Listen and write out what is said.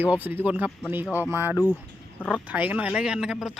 ครับสวัสดีทุกคนครับวันนี้ก็มาดูรถไถกันหน่อยแล้วกันนะครับรถ